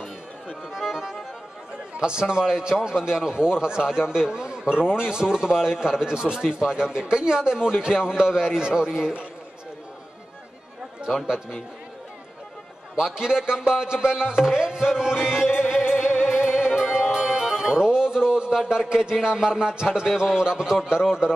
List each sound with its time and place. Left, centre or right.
0.7 s accordion: centre
2.0 s a man's voice: right
11.2 s a man's voice: centre
12.9 s music: centre